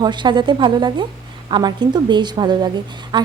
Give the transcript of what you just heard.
ঘর সাজাতে ভালো লাগে? আমার কিন্তু বেশ ভালো লাগে। আর